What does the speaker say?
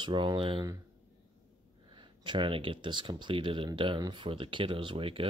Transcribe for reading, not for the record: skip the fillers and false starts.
Rolling. Trying to get this completed and done before the kiddos wake up.